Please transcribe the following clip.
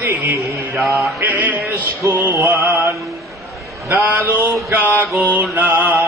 Dira eskuan da dukaguna.